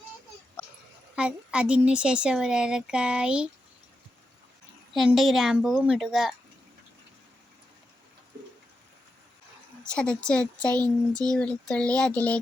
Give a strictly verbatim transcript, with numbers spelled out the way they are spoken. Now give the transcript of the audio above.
അതിനുശേഷം ഒരു ഏലക്കായി, രണ്ട് ഗ്രാമ്പുവും ഇടുക. ചതച്ച് വെച്ച ഇഞ്ചി വെളുത്തുള്ളി അതിലേക്ക്.